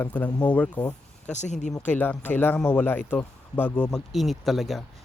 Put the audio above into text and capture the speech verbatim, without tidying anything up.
Ko ng mower ko kasi hindi mo kailangan, kailangan mawala ito bago mag-init talaga.